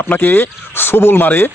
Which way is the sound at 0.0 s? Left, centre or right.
Left.